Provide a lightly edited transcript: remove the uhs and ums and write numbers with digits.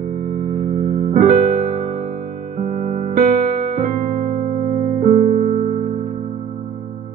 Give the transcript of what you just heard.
(no speech)